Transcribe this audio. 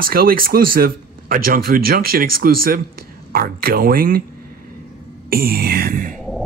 Costco exclusive, a Junk Food Junction exclusive, are going in.